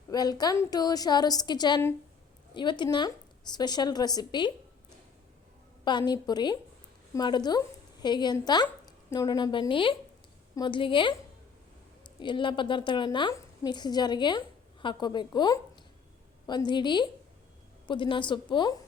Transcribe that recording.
Welcome to Sharu's Kitchen. ಇವತ್ತಿನ special recipe panipuri ಮಾಡೋದು ಹೇಗೆ ಅಂತ ನೋಡೋಣ ಬನ್ನಿ. ಮೊದಲಿಗೆ ಎಲ್ಲ ಪದಾರ್ಥಗಳನ್ನು ಮಿಕ್ಸಿ ಜಾರಿಗೆ ಹಾಕ್ಕೋಬೇಕು. ಒಂದು ಹಿಡಿ ಪುದೀನ ಸೊಪ್ಪು.